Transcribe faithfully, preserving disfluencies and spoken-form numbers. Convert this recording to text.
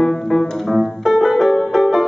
(no speech)